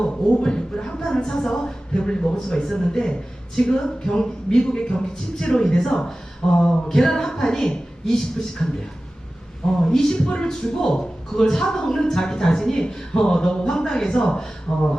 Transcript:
5불, 6불 한 판을 사서 배불리 먹을 수가 있었는데 지금 미국의 경기 침체로 인해서 계란 한 판이 20불씩 한대요. 20불을 주고 그걸 사 먹는 자기 자신이 너무 황당해서.